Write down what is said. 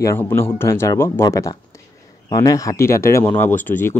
ইয়াৰ সম্পূৰ্ণ শুদ্ধ এনচাৰ হ'ব বৰপেটা। মানে হাতী দাঁতেৰে বনোৱা বস্তু যিকোনো।